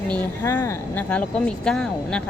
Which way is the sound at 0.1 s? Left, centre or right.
Centre.